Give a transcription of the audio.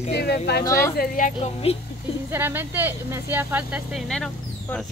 Sí, me pasó ese día conmigo. Y sinceramente me hacía falta este dinero. Porque